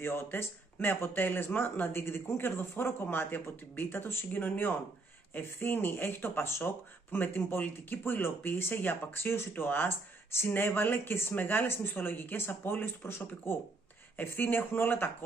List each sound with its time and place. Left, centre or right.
0.0 s speech: left